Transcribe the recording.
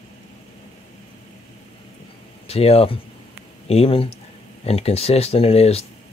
See how even and consistent it is.